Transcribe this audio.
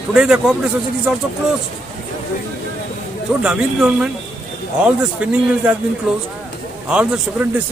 Today the cooperative society is also closed. So Naveen government, all the spinning mills has been closed, all the sugar industry.